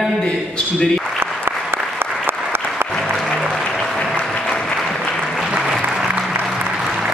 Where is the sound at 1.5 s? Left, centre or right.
Right.